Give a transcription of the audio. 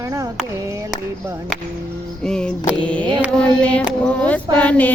ઘેલી બની. દેવોને પુષ્પને.